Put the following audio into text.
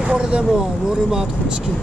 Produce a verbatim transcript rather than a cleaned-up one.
これでもウォルマートのチキン。